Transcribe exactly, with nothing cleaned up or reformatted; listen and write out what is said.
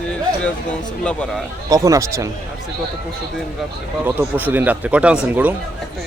সিরাজগঞ্জ উল্লাপাড়া। কখন আসছেন? আসছি গত পরশু দিন রাত্রে। গত পরশু দিন রাত্রে। কয়টা আনছেন গরু? একটা।